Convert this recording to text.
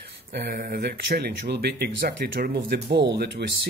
The challenge will be exactly to remove the ball that we see.